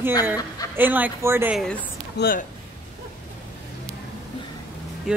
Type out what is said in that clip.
Here in like 4 days. Look. You